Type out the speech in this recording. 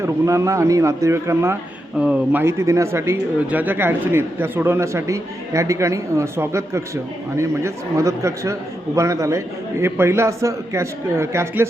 रुग्णांना आणि नातेवाईकांना माहिती देण्यासाठी, ज्या ज्या काही अडचणी आहेत त्या सोडवण्यासाठी या ठिकाणी स्वागत कक्ष आणि म्हणजेच मदत कक्ष उभारण्यात आलं आहे. हे पहिलं असं कॅशलेस.